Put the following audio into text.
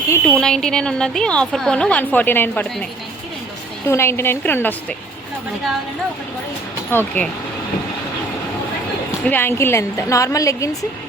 299 ఉన్నది ఆఫర్ పోను 149 పడుతున్నాయి. 99కి రెండు వస్తాయి. 299కి రెండు వస్తాయి. ఒకటి కావాలన్నా ఒకటి కూడా ఇవ్వచ్చు. ఓకే, ఇవి ankle length. Normal leggings?